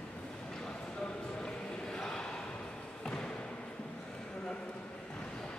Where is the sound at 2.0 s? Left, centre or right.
Centre.